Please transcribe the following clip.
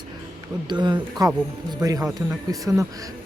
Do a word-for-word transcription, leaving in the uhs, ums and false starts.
Д- е, Каву зберігати написано.